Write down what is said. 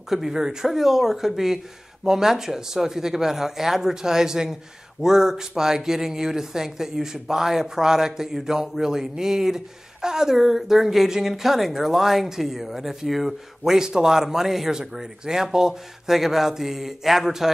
Could be very trivial or it could be momentous. So if you think about how advertising works by getting you to think that you should buy a product that you don't really need, they're engaging in cunning. They're lying to you. And if you waste a lot of money, here's a great example. Think about the advertising.